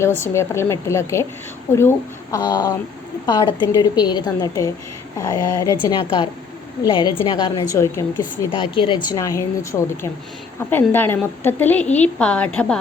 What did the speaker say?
Question പേപ്പറിലും എട്ടിലൊക്കെ ഒരു പാഠത്തിന്റെ ഒരു പേര് തന്നിട്ട് രചനാകാർ അല്ലേ, രചനാകാരനെ ചോദിക്കും, കിസ് വിധാ കി രചന ഹെ എന്ന് ചോദിക്കും. അപ്പോൾ എന്താണ് മൊത്തത്തിൽ ഈ പാഠഭാഗം.